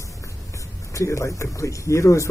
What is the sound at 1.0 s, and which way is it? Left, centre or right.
Speech, left.